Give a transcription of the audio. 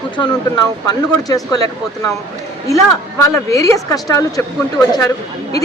కూర్చొని ఉంటున్నాము, పనులు కూడా చేసుకోలేకపోతున్నాము. ఇలా వాళ్ళ వేరియస్ కష్టాలు చెప్పుకుంటూ వచ్చారు. ఇది.